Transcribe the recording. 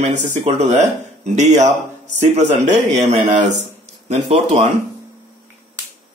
Minus is equal to the D of C plus and A minus. Then fourth one.